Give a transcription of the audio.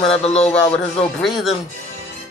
Up a little while with his little breathing.